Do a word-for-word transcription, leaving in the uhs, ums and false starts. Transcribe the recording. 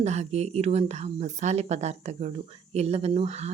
ಹಾಗೆ ಇರುವಂತಹ ಮಸಾಲೆ ಪದಾರ್ಥಗಳು ಎಲ್ಲವನ್ನು.